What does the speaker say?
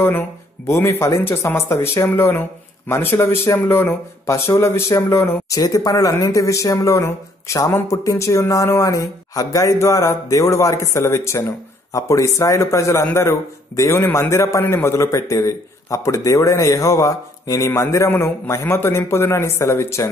భూమి ఫలించు సమస్త విషయంలోను, మనుషుల విషయంలోను, పశువుల విషయంలోను, చేతి పనులన్నింటి విషయంలోను క్షామం పుట్టించి ఉన్నాను అని హగ్గాయి ద్వారా దేవుడు వారికి సెలవిచ్చెను. అప్పుడు ఇశ్రాయేలు ప్రజలందరూ దేవుని మందిర పనిని మొదలుపెట్టిరి. అప్పుడు దేవుడైన యెహోవా, నేను ఈ మందిరమును మహిమతో నింపుదునని సెలవిచ్చెను.